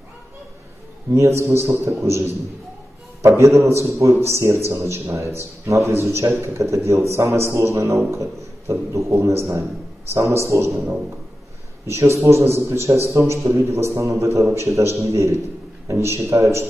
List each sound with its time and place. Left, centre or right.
1.1 s a man's voice: right
3.2 s a man's voice: right
11.9 s a man's voice: right